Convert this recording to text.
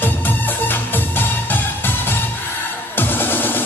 (no speech)